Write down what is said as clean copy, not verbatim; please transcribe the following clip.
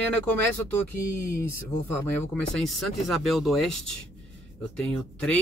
Amanhã eu começo, eu tô aqui, vou falar, amanhã eu vou começar em Santa Isabel do Oeste. Eu tenho